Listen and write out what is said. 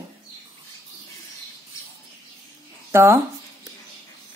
त।